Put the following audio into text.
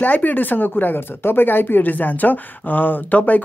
IP एड्रेससँग कुरा गर्छ, तपाईँको आइपी एड्रेस जान्छ, तपाईँको।